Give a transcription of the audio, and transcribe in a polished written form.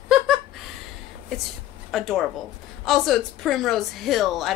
It's adorable. Also, it's Primrose Hill. I